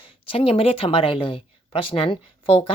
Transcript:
ฉันยังไม่ได้ทำอะไรเลย เพราะฉะนั้นโฟกัส